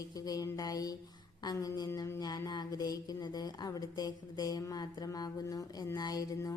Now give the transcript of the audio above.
ക്കുകയുണ്ടായി. അങ്ങിൽ നിന്നും ഞാൻ ആഗ്രഹിക്കുന്നത് അവിടുത്തെ ഹൃദയം മാത്രമാകുന്നു എന്നായിരുന്നു.